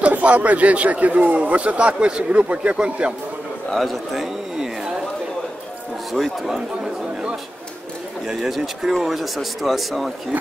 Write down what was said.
Então fala pra gente aqui do... Você tá com esse grupo aqui há quanto tempo? Ah, já tem uns 8 anos mais ou menos. E aí a gente criou hoje essa situação aqui.